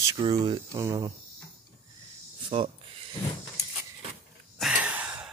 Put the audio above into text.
Screw it. I don't know. Fuck.